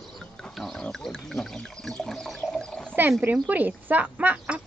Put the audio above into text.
Sempre in purezza, ma a